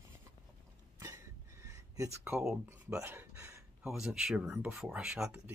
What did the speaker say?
It's cold, but I wasn't shivering before I shot the deer.